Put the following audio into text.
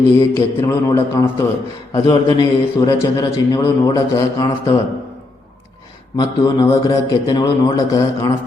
ಇಲ್ಲಿ ಕೆತ್ತನೆಗಳು ನೋಡ್ಲಕ್ಕ ಕಾಣಿಸ್ತವ. ಅದು ಅಲ್ದೇನೆ ಸೂರ್ಯ ಚಂದ್ರ ಚಿಹ್ನೆಗಳು ನೋಡ್ಲಕ್ಕ ಕಾಣಿಸ್ತವ ಮತ್ತು ನವಗ್ರಹ ಕೆತ್ತನೆಗಳು ನೋಡ್ಲಕ್ಕ ಕಾಣಿಸ್ತವ.